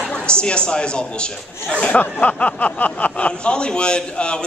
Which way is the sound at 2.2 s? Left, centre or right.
Left.